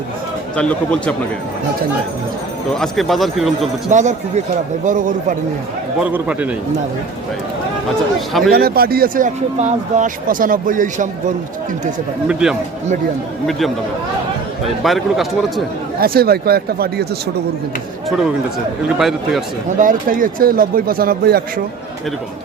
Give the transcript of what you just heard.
4 লক্ষ বলছে আপনাকে? হ্যাঁ, 4 লক্ষ। তো আজকে বাজার কিরকম চলতেছে? বাজার খুবই খারাপ ভাই, বড় গরু পাটি নিয়ে। বড় গরু পাটি নেই? না ভাই। তাই। আচ্ছা, সামনে এখানে পাটি আছে 105, 10, 95, এই সব গরু কিনতেছে পাটি। Medium? Medium. Medium দামে। তাই বাইরে কোনো কাস্টমার আছে? আছে ভাই, কয়েকটা পার্টি আছে, ছোট গরু কিনতেছে। ছোট গরু কিনতেছে, এগুলো বাইরের থেকে আসছে? হ্যাঁ, বাইরে থেকে হচ্ছে 90, 95, 100। এরকম।